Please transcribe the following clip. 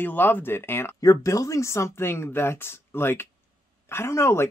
Loved it. And you're building something that's like, I don't know, like